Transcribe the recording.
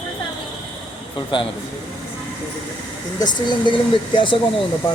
Full family. ഇൻഡസ്ട്രിയിൽ എന്തെങ്കിലും വ്യത്യാസമൊക്കെ വന്നു?